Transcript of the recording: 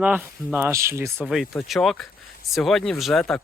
Наш лісовий точок. Сьогодні вже так.